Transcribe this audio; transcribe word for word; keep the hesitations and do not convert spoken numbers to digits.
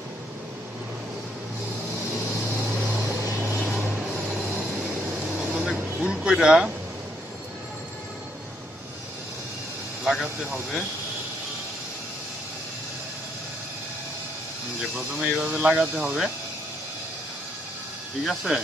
প্রথমে গোল কইরা লাগাতে হবে, যে প্রথমে এইভাবে লাগাতে হবে, ঠিক আছে।